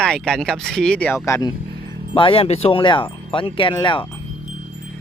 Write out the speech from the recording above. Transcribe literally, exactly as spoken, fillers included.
ล้ายกันครับสีเดียวกัน บายันไปส่งแล้วขอนแก่นแล้ว